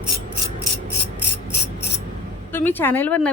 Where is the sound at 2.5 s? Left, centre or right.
Centre.